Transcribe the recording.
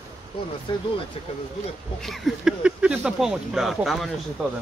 To na sred ulice kada Zdule pokupio Hitna pomoć. Da, tamo još i to da.